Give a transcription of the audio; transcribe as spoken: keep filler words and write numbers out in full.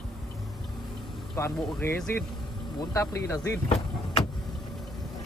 Toàn bộ ghế zin, bốn táp ly là zin.